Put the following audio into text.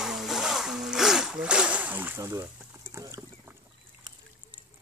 Ah, il fait un doigt.